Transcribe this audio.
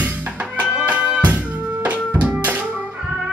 (no speech)